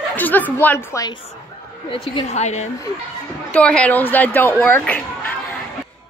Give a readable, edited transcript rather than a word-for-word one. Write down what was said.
Just this one place that you can hide in. Door handles that don't work.